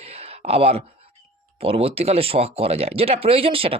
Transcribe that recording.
আবার পরবর্তীকালে শখ করা যায়, যেটা প্রয়োজন সেটা।